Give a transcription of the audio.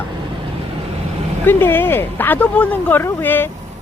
근데 나도 보는 거를 왜?